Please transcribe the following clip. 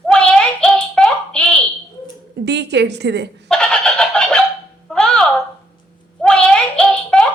Where is the D? D ಕೇಳ್ತಿದೆ. Wrong. Where is the